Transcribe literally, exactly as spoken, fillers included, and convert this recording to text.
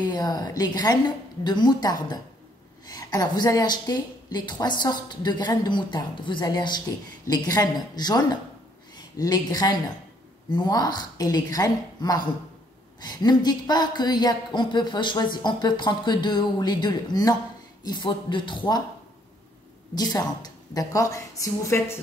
euh, les graines de moutarde. Alors, vous allez acheter les trois sortes de graines de moutarde. Vous allez acheter les graines jaunes, les graines noires et les graines marron. Ne me dites pas qu'on peut choisir, on peut prendre que deux ou les deux. Non, il faut de trois différentes. D'accord? Si vous faites.